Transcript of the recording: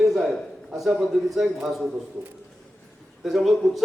आहेत अशा पद्धतीचा एक भास होत असतो. त्याच्यामुळे कुठचं